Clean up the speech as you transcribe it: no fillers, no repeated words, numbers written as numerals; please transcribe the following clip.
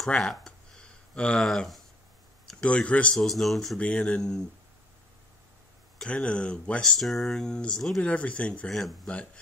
Crap. Billy Crystal's known for being in kind of westerns, a little bit of everything for him. But